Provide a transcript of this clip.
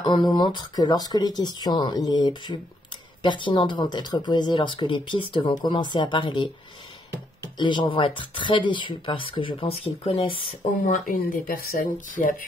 On nous montre que lorsque les questions les plus pertinentes vont être posées, lorsque les pistes vont commencer à parler, les gens vont être très déçus parce que je pense qu'ils connaissent au moins une des personnes qui a pu